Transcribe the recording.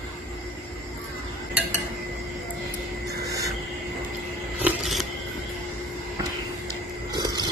(no speech)